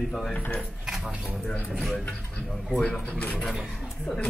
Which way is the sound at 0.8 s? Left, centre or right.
Centre.